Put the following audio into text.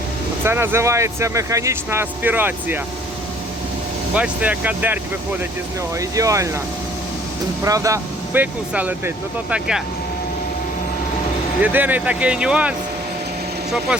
Це називається механічна аспірація. Бачите, яка дерть виходить із нього. Ідеальна. Правда, пику все летить, ну то таке. Єдиний такий нюанс, що по